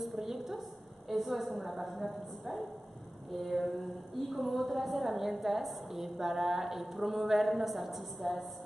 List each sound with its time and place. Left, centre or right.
0.0 s a sound: centre
1.0 s a woman's voice: centre
3.3 s a woman's voice: centre